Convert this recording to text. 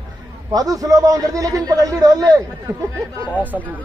Padu slow bouncer थी लेकिन पकड़ ली ढोल ले।